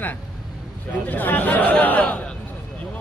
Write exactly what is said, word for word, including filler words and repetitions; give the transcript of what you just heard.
ना.